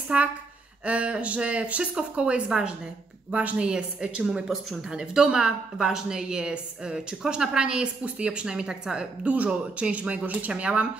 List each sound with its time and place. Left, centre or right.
0.1 s speech: right
3.3 s speech: right
3.6 s speech: centre
4.5 s speech: centre
9.2 s speech: right